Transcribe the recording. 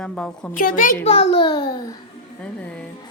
Balkonumuza Köpek geliyor. balığı. Evet.